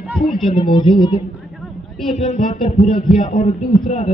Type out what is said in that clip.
फूलचंद मौजूद। एक रन भागकर पूरा किया और दूसरा।